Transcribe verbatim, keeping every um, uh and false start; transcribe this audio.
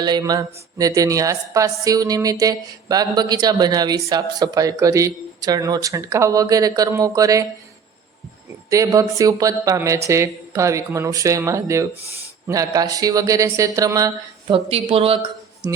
શિવાલયમાં ને તેની આસપાસ શિવ નિમિત્તે બાગ બગીચા બનાવી સાફ સફાઈ કરી જળનો છંટકાવ વગેરે કર્મો કરે તે ભક્ત શિવપદ પામે છે. ભાવિક મનુષ્યોએ મહાદેવના કાશી વગેરે ક્ષેત્રમાં ભક્તિપૂર્વક.